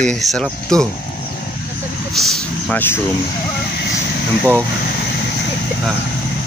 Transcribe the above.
Sarap to. Mushroom. Yan po. Ah.